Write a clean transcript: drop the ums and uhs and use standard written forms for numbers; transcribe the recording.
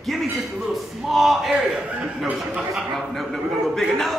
Give me just a little small area. No, no, no, no, we're going to go bigger. No.